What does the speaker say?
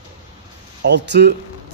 6.